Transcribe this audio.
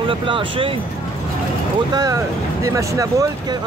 Le plancher, autant des machines à boules.